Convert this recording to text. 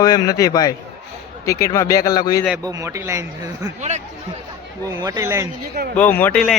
એમ નથી ભાઈ, ટિકિટમાં 2 કલાક વી જાય. બહુ મોટી લાઈન છે, બહુ મોટી લાઈન, બહુ મોટી લાઈન.